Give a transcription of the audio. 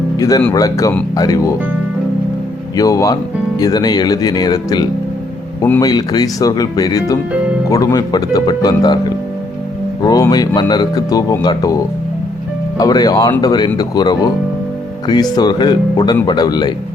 இதன் விளக்கம் அறிவோம். யோவான் இதனை எழுதிய நேரத்தில் உண்மையில் கிறிஸ்தவர்கள் பெரிதும் கொடுமைப்படுத்தப்பட்டு வந்தார்கள். ரோமை மன்னருக்கு தூபம் காட்டவோ அவரை ஆண்டவர் என்று கூறவோ கிறிஸ்தவர்கள் உடன்படவில்லை.